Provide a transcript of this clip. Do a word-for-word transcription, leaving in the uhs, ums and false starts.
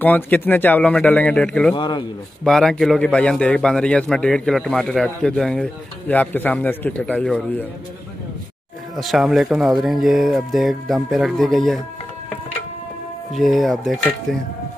कौन कितने चावलों में डालेंगे डेढ़ किलो? बारह किलो। बारह किलो की भाईजान देग बन रही है, इसमें डेढ़ किलो टमाटर ऐड किए जाएंगे। ये आपके सामने इसकी कटाई हो रही है। अस्सलाम वालेकुम नाज़रीन, ये अब देग दम पे रख दी गई है, ये आप देख सकते हैं।